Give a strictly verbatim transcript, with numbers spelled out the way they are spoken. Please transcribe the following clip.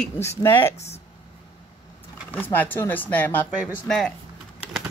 Eating snacks. This is my tuna snack, my favorite snack.